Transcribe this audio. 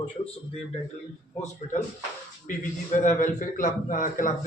Kaushal, Sukhdev dental hospital, PVG welfare club.